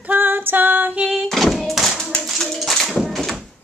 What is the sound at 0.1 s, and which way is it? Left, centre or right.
Female singing, right.